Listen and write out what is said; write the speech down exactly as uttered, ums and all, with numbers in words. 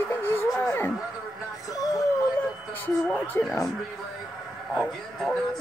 You think she's swimming? Oh, look, she's watching them. Oh, oh.